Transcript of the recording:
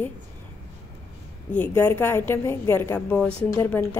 ये घर का आइटम है, घर का बहुत सुंदर बनता।